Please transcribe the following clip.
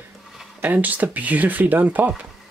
And just a beautifully done pop.